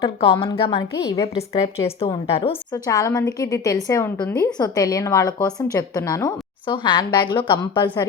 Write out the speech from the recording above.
కామన్గా మనకి ఇవే ప్రిస్క్రైబ్ చేస్తూ ఉంటారు. సో చాలా మందికి ఇది తెలిసే ఉంటుంది. సో తెలియని వాళ్ళ కోసం చెప్తున్నాను. సో హ్యాండ్ బ్యాగ్లో కంపల్సరీ.